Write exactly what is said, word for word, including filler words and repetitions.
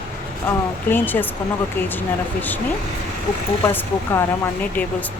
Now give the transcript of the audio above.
Clean చేసుకున్న ఒక కేజీన్నర ఫిష్ని ఉప్పు, పసుపు, కారం అన్ని టేబుల్.